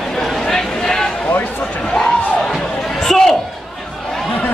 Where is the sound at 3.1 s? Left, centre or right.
Centre.